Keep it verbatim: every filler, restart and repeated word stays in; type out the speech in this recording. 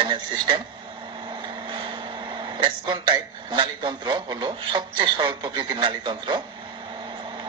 System. অ্যাসকন type নালীতন্ত্র হলো সবচেয়ে সরল প্রকৃতির নালীতন্ত্র।